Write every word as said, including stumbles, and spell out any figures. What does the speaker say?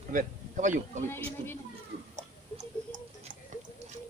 A ver, caballo, caballo.